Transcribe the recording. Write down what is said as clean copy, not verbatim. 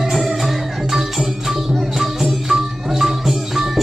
(no speech)